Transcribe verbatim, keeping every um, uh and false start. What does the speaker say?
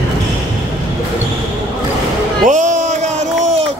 Boa, garoto!